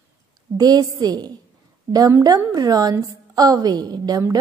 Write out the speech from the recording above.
They say. Dum Dum runs away. Dum.